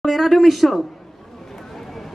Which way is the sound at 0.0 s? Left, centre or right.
Centre.